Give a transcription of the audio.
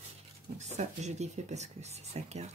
Donc ça, je défais parce que c'est sa carte.